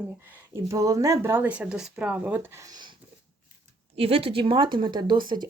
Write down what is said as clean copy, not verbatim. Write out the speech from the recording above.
І головне, бралися до справи. От, і ви тоді матимете досить.